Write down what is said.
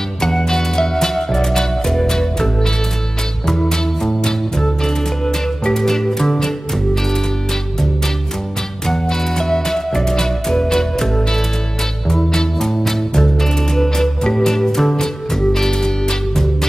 (no speech)